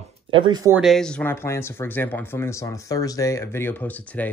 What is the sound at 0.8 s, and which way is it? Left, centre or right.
Speech, centre.